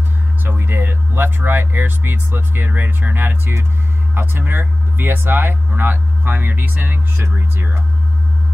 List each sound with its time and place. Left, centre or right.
0.4 s speech: right